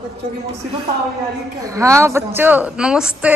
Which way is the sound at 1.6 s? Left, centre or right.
Centre.